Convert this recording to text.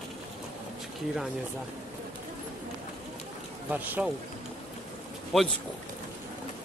Čekiranje za Varšavu, Poljsku.